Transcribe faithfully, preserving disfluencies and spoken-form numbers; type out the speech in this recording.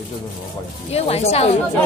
这是什么关系？因为晚上。